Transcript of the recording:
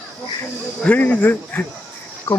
এই যে।